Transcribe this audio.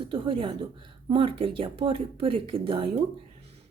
Ряду. Маркер я перекидаю.